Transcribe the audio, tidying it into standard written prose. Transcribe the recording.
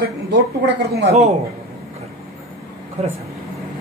दो टुकड़ा कर दूंगा. हो, खरं खरं सांगतो.